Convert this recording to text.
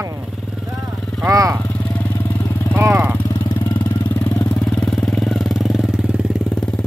Ah. Ah.